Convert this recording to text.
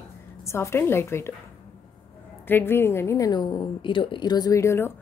Soft and light weight thread weaving అండి. నేను ఈరోజు వీడియోలో.